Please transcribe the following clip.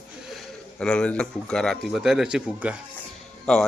અને અમે ફુગ્ગા રાતે બતાવી દે છે ફુગ્ગા.